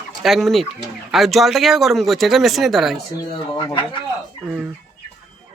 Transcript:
1 minute. আর জলটা কীভাবে গরম করছে? এটা মেশিনের দ্বারাই? মেশিনে গরম হবে। হুম।